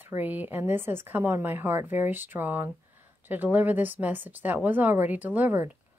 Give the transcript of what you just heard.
3, and this has come on my heart very strong to deliver this message that was already delivered.